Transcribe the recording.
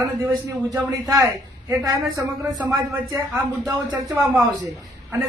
દિવસની ઉજવણી થાય એ ટાઈમે સમગ્ર સમાજ વચ્ચે આ મુદ્દાઓ ચર્ચવામાં આવશે અને.